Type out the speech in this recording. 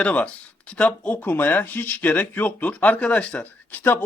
Var. Kitap okumaya hiç gerek yoktur. Arkadaşlar, kitap